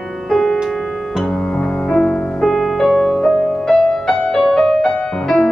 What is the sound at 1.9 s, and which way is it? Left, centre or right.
Music, centre.